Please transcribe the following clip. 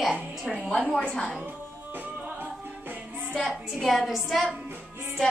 Again, turning one more time. Step together, step, step.